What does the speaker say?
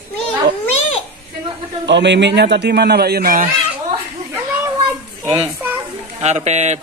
Mimi. Oh, miminya tadi mana, Mbak Yuna? Oh, RP.